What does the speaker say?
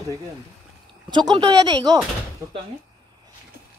되겠는데? 조금 더 해야 돼, 이거. 적당해?